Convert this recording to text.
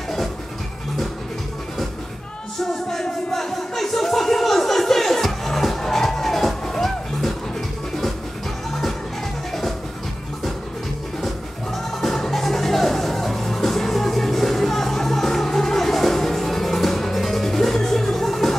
The show's bijna voorbij. Make some fucking noise, let's dance!